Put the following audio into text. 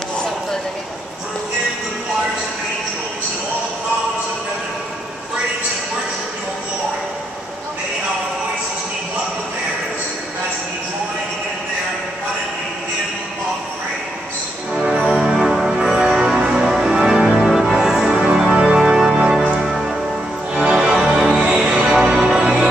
Through him the choirs of angels and all the powers of heaven praise and worship your glory. May our voices be one with theirs as we join in their unending hymn of praise.